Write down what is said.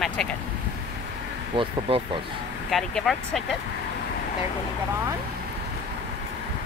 My ticket. Well, it's for both of us. Got to give our ticket. They're going to get on.